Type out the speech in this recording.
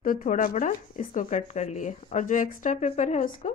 तो थोड़ा बड़ा इसको कट कर लिए और जो एक्स्ट्रा पेपर है उसको।